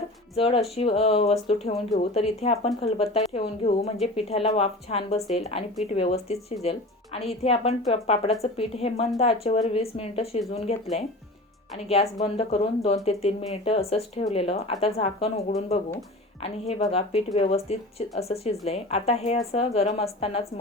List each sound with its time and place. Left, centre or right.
0.3 s speech: left
11.9 s speech: left